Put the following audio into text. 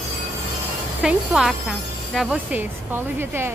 Sem placa, pra vocês, Polo GTS.